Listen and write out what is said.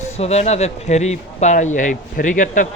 সোজা না যে ফেরি পাড়াই, এই ফেরিঘাটটা।